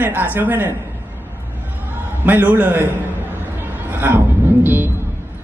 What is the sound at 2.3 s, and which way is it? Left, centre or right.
Speech, right.